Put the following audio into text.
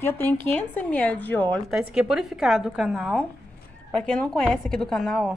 Eu tenho 500 ml de óleo, tá? Esse aqui é purificado do canal. Pra quem não conhece aqui do canal, ó,